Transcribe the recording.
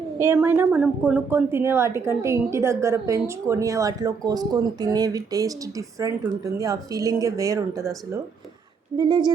ఏమైనా మనం కొనుక్కొని తినే వాటికంటే ఇంటి దగ్గర పెంచుకొని వాటిలో కోసుకొని తినేవి టేస్ట్ డిఫరెంట్ ఉంటుంది. ఆ ఫీలింగే వేరు ఉంటుంది అసలు. విలేజెస్.